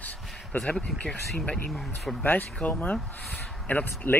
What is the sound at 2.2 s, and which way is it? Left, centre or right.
Speech, left.